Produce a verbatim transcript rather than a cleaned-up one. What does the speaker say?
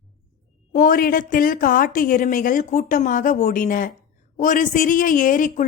ஓரிடத்தில் காட்டு எருமைகள் கூட்டமாக ஓடின. ஒரு சிறிய ஏரிக்குள்.